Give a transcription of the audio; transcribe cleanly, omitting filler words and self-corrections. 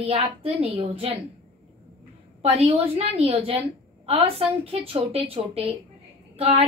पर्याप्त नियोजन। परियोजना नियोजन असंख्य छोटे छोटे कार्य।